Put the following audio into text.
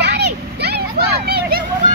Daddy, Daddy, follow me.